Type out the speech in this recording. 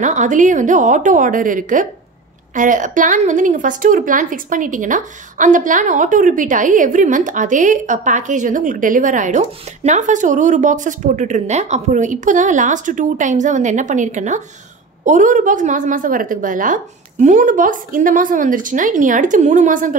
அதுலேயே வந்து auto order இருக்குது. பிளான் வந்து நீங்கள் ஃபஸ்ட்டு ஒரு பிளான் ஃபிக்ஸ் பண்ணிட்டீங்கன்னா அந்த plan auto repeat ஆகி எவ்ரி மந்த் அதே பேக்கேஜ் வந்து உங்களுக்கு டெலிவர் ஆகிடும். நான் ஃபஸ்ட் ஒரு ஒரு பாக்ஸஸ் போட்டுட்டு இருந்தேன். அப்புறம் இப்போ தான் லாஸ்ட் 2 டைம்ஸாக வந்து என்ன பண்ணியிருக்கேன்னா, ஒரு ஒரு பாக்ஸ் மாதம் மாதம் வரதுக்கு பதிலாக 3 பாக்ஸ் இந்த மாதம் வந்துருச்சுன்னா இனி அடுத்து 3 மாதம்.